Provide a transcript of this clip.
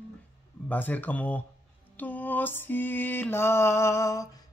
Va a ser como do, si, la.